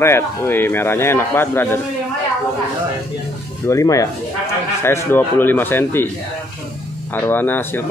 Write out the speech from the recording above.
Red. Wih, merahnya enak banget, brother. 25 ya? Size 25 cm. Arwana silver.